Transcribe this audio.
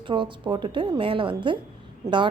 Strokes போட்டுட்டு மேலே வந்து டாட்.